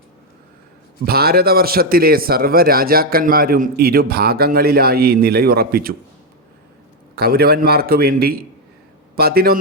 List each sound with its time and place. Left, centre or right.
1.0 s a man's voice: right
7.2 s a man's voice: right